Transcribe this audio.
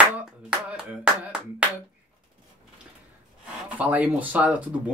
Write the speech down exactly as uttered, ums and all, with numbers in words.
Fala aí, moçada, tudo bom?